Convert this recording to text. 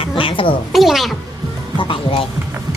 น้ำสบู่ มันอยู่ยังไงอะครับ ก็แปะอยู่เลย